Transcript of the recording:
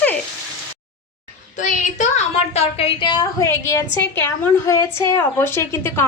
তো এই তো আমার তরকারিটা হয়ে গিয়েছে। কেমন হয়েছে অবশ্যই কিন্তু।